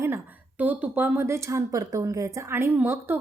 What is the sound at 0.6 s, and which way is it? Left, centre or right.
A woman's voice, right.